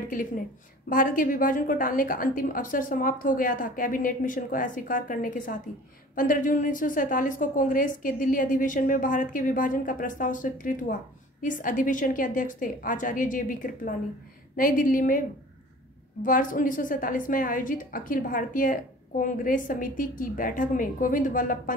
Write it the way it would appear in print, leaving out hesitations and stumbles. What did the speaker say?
Radcliffe ने। भारत के विभाजन को टालने का अंतिम अवसर समाप्त हो गया था कैबिनेट मिशन को अस्वीकार करने के साथ ही। 15 जून 1947 को कांग्रेस के दिल्ली अधिवेशन में भारत के विभाजन का प्रस्ताव स्वीकृत हुआ। इस अधिवेशन के अध्यक्ष थे आचार्य जे.बी. कृपलानी। नई दिल्ली में वर्ष 1947 में आयोजित अखिल भारतीय कांग्रेस समिति की बैठक में गोविंद वल्लभ पंत।